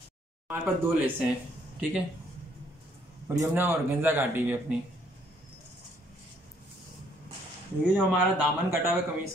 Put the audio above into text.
हमारे पास दो लेसें हैं, ठीक है, और ये हमने ऑर्गेन्जा काटी हुई अपनी। ये जो हमारा दामन कटा हुआ कमीज।